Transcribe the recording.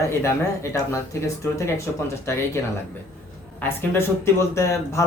এই দামে এটা আপনার থেকে স্টোর থেকে 150 টাকাই কেনা লাগবে। আইসক্রিমটা সত্যি বলতে ভালো।